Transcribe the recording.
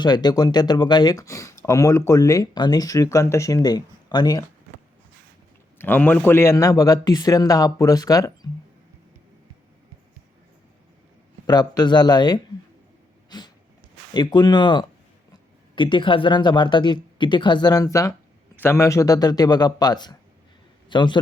आहे. ते कोणत्या? तर बघा, एक अमोल कोल्हे आणि श्रीकांत शिंदे. आणि अमोल कोल्हे यांना बघा तिसऱ्यांदा हा पुरस्कार प्राप्त झाला आहे. एकूण किती खासदारांचा, भारतातील किती खासदारांचा समावेश होता? तर ते बघा 5. संसद.